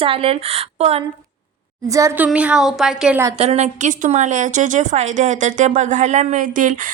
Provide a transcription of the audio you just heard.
चालेल, पण जर तुम्ही हा उपाय केला तर नक्कीच तुम्हाला याचे जे फायदे आहेत तर ते बघायला मिळतील.